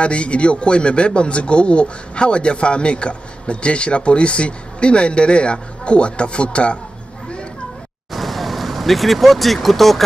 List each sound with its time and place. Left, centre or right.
0.0 s a man's voice: left
8.1 s vehicle: centre